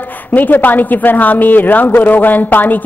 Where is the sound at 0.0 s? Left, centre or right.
Left.